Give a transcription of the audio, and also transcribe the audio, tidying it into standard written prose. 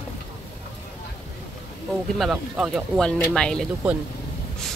ปูขึ้นมาแบบออกจากอวนใหม่ๆเลยทุกคน